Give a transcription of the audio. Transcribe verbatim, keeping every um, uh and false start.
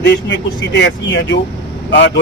प्रदेश में कुछ सीटें ऐसी हैं जो।